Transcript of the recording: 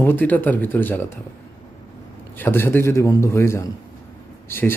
অনুভূতিটা তার ভিতরে জাগাতে হবে। সাথে সাথেই যদি বন্ধু হয়ে যান, সেই।